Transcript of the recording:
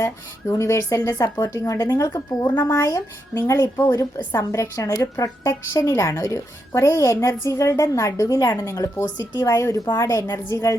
യൂണിവേഴ്സലിന്റെ supporting ഉണ്ട്. നിങ്ങൾക്ക് പൂർണ്ണമായും നിങ്ങളിപ്പോൾ ഒരു സംരക്ഷണം, ഒരു പ്രൊട്ടക്ഷനിലാണ്, ഒരു കുറേ എനർജികളുടെ നടുവിലാണ് നിങ്ങൾ, പോസിറ്റീവായ ഒരുപാട് എനർജികളുടെ.